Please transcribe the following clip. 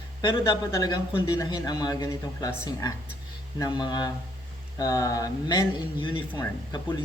Pero dapat talagang kondinahin ang mga ganitong klaseng act ng mga men in uniform, kapulisan.